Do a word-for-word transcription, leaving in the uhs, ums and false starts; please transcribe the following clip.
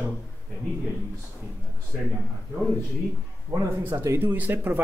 Media use in Australian archaeology, one of the things that they do is they provide